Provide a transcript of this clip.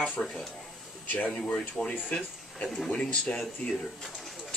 Africa, January 25th at the Winningstad Theater.